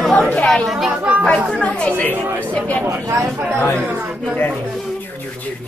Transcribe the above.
Ok, qualcuno che Sì. Tieni.